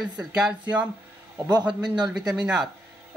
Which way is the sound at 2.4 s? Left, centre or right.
Centre.